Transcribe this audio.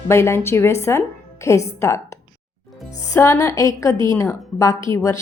बैलांची व्यसन खेचतात. सन एक दिन बाकी वर्ष.